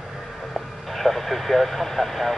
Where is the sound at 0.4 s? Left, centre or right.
Centre.